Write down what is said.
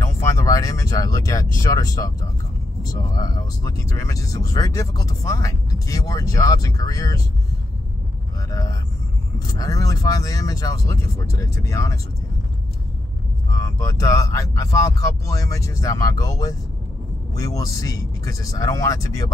Don't find the right image, I look at Shutterstock.com. So I was looking through images. It was very difficult to find the keyword jobs and careers, but I didn't really find the image I was looking for today, to be honest with you. But I found a couple images that I might go with. We will see, because I don't want it to be about